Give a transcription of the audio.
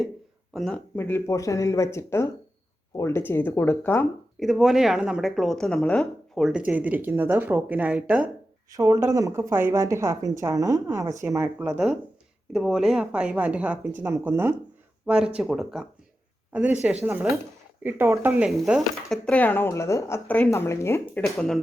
ഒന്ന് മിഡിൽ പോർഷനിൽ വച്ചിട്ട് ഫോൾഡ് ചെയ്ത് കൊടുക്കാം. ഇതുപോലെയാണ് നമ്മുടെ ക്ലോത്ത് നമ്മൾ ഫോൾഡ് ചെയ്തിരിക്കുന്നത് ഫ്രോക്കിനായിട്ട്. ഷോൾഡർ നമുക്ക് 5.5 ഇഞ്ചാണ് ആവശ്യമായിട്ടുള്ളത്. ഇതുപോലെ ആ 5.5 ഇഞ്ച് നമുക്കൊന്ന് വരച്ച് കൊടുക്കാം. അതിനുശേഷം നമ്മൾ ഈ ടോട്ടൽ ലെങ്ത് എത്രയാണോ ഉള്ളത് അത്രയും നമ്മളിങ്ങ് എടുക്കുന്നുണ്ട്.